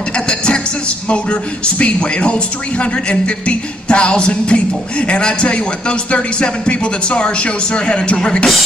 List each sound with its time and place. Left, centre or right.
1.0 s speech: left